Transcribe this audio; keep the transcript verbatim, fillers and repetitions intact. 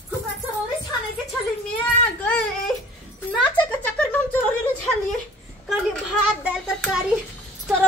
हमरा चरौरी छाने के छलै मिया गए नाचे के चक्कर में हम चरौरी नहीं छालिए, कहलिए भात दालि तरकारी।